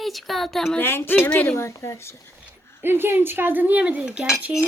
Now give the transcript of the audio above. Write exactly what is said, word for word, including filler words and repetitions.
Çikolatamız. Ben yemedim arkadaşlar. Ülkenin çikolatasını yemedi. Gerçeğini.